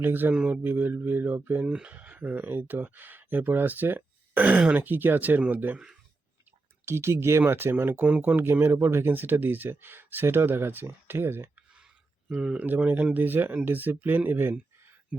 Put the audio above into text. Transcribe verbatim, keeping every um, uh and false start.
Application mode be will be open. এই তো, এরপর আসছে মানে কী কী আছে এর মধ্যে, কী কী গেম আছে, মানে কোন কোন গেমের ওপর ভ্যাকেন্সিটা দিয়েছে সেটাও দেখাচ্ছি, ঠিক আছে। যেমন এখানে দিয়েছে ডিসিপ্লিন ইভেন্ট।